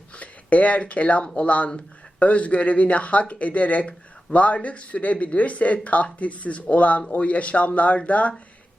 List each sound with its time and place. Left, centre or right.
0.2 s speech: left